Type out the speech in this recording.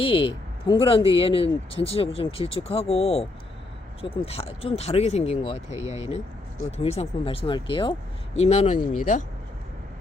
동그란데 얘는 전체적으로 좀 길쭉하고 조금 좀 다르게 생긴 것 같아요. 이 아이는. 이거 동일 상품 발송할게요. 2만원입니다.